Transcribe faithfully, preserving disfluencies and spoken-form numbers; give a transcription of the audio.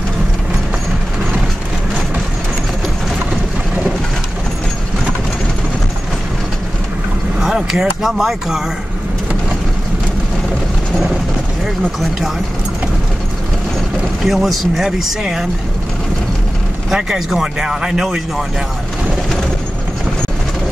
I don't care, it's not my car. There's McClintock. Dealing with some heavy sand. That guy's going down. I know he's going down.